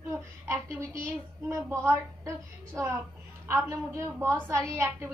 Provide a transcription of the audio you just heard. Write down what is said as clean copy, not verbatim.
Activities में बहुत आपने मुझे बहुत सारी एक्टिविटीज़।